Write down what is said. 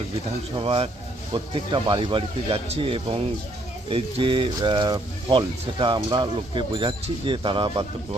বিধানসভার প্রত্যেকটা বাড়ি বাড়িতে যাচ্ছি এবং এই যে ফল সেটা আমরা লোককে বোঝাচ্ছি যে তারা বার্ধক্য।